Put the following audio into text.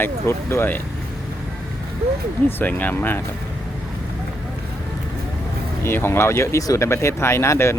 ครุฑด้วย นี่สวยงามมากครับ นี่ของเราเยอะที่สุดในประเทศไทยนะเดิน